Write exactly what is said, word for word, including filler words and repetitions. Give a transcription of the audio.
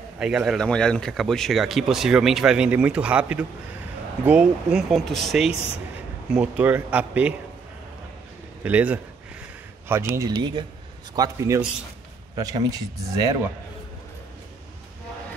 Aí galera, dá uma olhada no que acabou de chegar aqui, possivelmente vai vender muito rápido. Gol um ponto seis, motor A P, beleza? Rodinha de liga, os quatro pneus praticamente zero, ó.